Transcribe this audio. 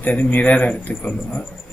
அடுத்தது மிரர் எடுத்துக்கொள்ளுங்க.